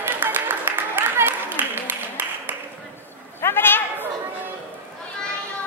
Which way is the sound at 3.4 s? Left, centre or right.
Left.